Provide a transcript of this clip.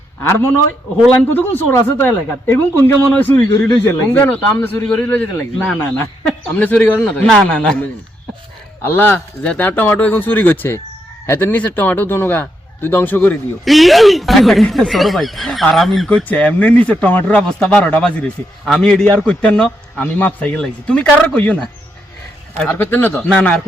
আর মনে হয় হোলান কতক্ষণ চোর আছে তো এলাকাত, এখন কোনকে মনে হয় চুরি করে লই যায়। কোন কেন তো আপনি চুরি করে লই যেতে লাগছে? না না না। আপনি চুরি করেন না তো? না না না। আল্লাহ, যে তার টমেটো এখন চুরি করছে, হেতের নিচে টমেটো দোনোগা তুই ধ্বংস করে দিও। সরো ভাই, আর আমি করছে এমনি নিচে টমেটোর অবস্থা 12টা বাজি রয়েছে। আমি এডি আর করতেন না, আমি মাপ চাইয়ে লাগছি, তুমি কারোর কইও না। আর করতেন না তো? না না, আর।